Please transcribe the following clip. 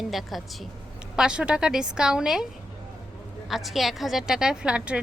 দেখাচ্ছি। 500 টাকা ডিসকাউন্টে আজকে 1000 টাকায় ফ্ল্যাট।